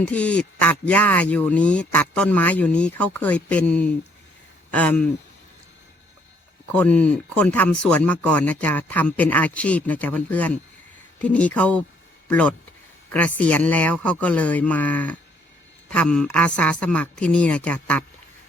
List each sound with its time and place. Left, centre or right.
0.0 s speech: centre
6.7 s speech: centre